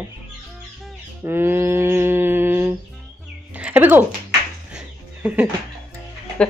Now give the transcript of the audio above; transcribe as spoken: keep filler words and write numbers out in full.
Hmm. Happy go.